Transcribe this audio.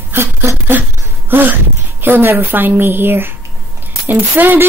He'll never find me here. Infinity.